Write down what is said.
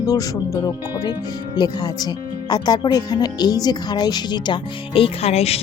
সুন্দর অক্ষরে লেখা আছে। আর তারপরে এখানে এই যে খাড়াই সিঁড়িটা, এই খাড়াই।